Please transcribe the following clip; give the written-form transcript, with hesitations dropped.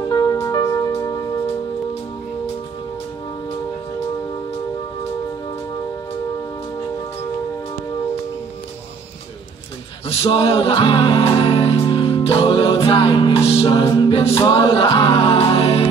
所有的爱都留在你身边，所有的爱。